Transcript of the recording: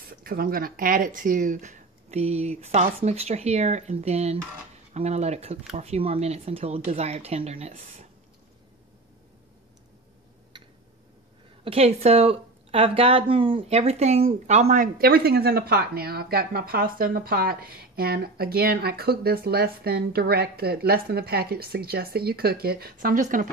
Because I'm going to add it to the sauce mixture here, and then I'm going to let it cook for a few more minutes until desired tenderness. Okay, so I've gotten everything, everything is in the pot now. I've got my pasta in the pot, and again, I cooked this less than directed, less than the package suggests that you cook it. So I'm just going to